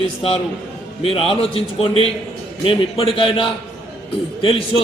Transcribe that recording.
ఇస్తారు. మీరు ఆలోచించుకోండి. మేము ఇప్పటికైనా తెలుసు.